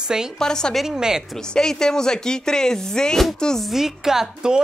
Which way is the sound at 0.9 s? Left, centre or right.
Centre.